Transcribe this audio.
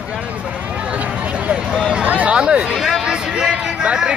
Battery.